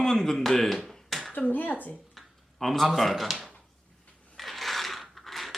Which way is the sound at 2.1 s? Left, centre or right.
Centre.